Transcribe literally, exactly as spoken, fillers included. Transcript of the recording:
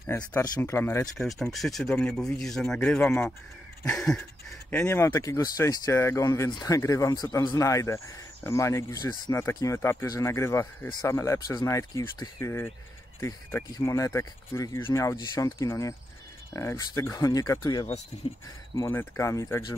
Starszą klamereczkę, już tam krzyczy do mnie, bo widzi, że nagrywam, a ja nie mam takiego szczęścia jak on, więc nagrywam, co tam znajdę. Maniek już jest na takim etapie, że nagrywa same lepsze znajdki już tych, tych takich monetek, których już miał dziesiątki, no nie, już tego nie katuję was tymi monetkami, także.